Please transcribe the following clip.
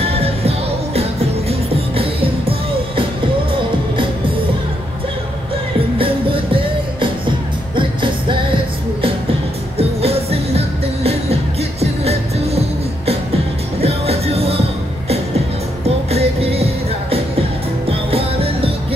Gotta go. I'm so used to being broke. Oh. Remember days like just last week. There wasn't nothing in the kitchen left to eat. Got what you want, won't pick it up. My wallet looking.